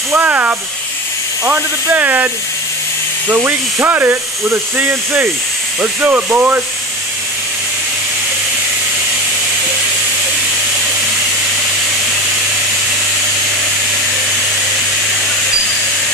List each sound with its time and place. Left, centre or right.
0.1 s speech: right
1.4 s speech: right